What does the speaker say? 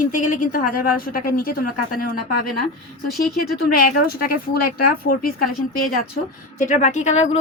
কিনতে গেলে কিন্তু 1000-1200 টাকার নিচে তোমরা কাতানের ওড়না পাবে না। তো সেই ক্ষেত্রে তোমরা 1100 টাকায় ফুল একটা 4 পিস কালেকশন পেয়ে যাচ্ছ। যেটার বাকি কালারগুলো।